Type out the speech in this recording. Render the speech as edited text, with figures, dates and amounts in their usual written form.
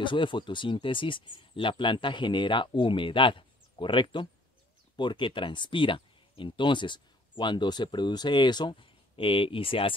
De fotosíntesis, la planta genera humedad, ¿correcto? Porque transpira. Entonces, cuando se produce eso y se hace